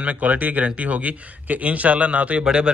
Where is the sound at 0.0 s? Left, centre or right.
Right.